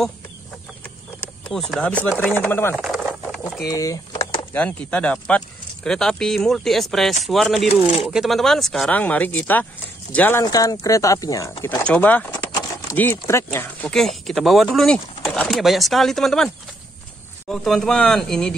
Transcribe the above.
Oh, sudah habis baterainya teman-teman. Oke. Dan kita dapat kereta api Multi Express warna biru. Oke teman-teman, sekarang mari kita jalankan kereta apinya. Kita coba di treknya. Oke, kita bawa dulu nih. Kereta apinya banyak sekali teman-teman. Oh teman-teman, ini